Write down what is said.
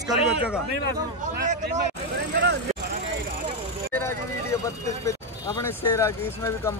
शेरा की वीडियो 32 पे अपने शेरा की, इसमें भी कम।